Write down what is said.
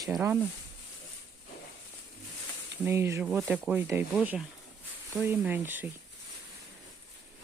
Ще рано. В неї животик, ой, дай Боже, то і менший.